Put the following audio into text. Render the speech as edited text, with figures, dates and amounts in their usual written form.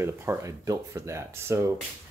The part I built for that. So